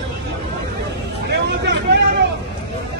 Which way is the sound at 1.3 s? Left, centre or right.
Right.